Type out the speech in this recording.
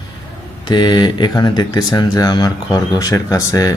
তে এখানে দেখতেছেন যে আমার খরগোশের কাছে।